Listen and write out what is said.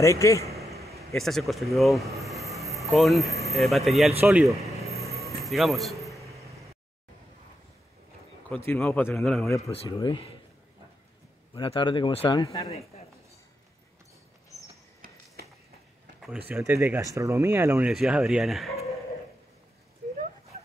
Areque. Esta se construyó con material sólido, digamos. Continuamos patrullando la memoria por Siloé. Buena tarde, ¿cómo están? Buenas tardes. Con estudiantes de gastronomía de la Universidad Javeriana.